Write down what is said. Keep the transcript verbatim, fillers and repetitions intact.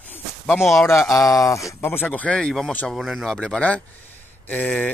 Vamos ahora a, vamos a coger y vamos a ponernos a preparar. Eh,